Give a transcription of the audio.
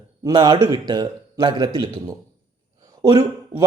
നാടുവിട്ട് നഗരത്തിലെത്തുന്നു. ഒരു